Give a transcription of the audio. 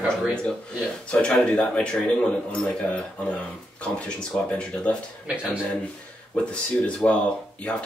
Recovery. Go. Yeah. So I try to do that in my training when on a competition squat, bench, or deadlift. Makes sense. And then with the suit as well, you have to.